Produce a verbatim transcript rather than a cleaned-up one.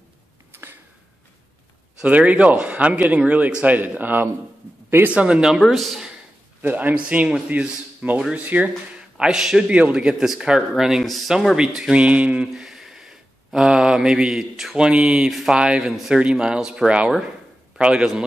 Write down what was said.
So there you go. I'm getting really excited. Um, based on the numbers that I'm seeing with these motors here, I should be able to get this cart running somewhere between uh, maybe twenty-five and thirty miles per hour. Probably doesn't look